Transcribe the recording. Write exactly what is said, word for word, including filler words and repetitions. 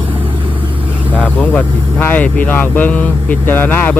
แต่ผมก็สิให้พี่น้องเบิ้งพิจารณา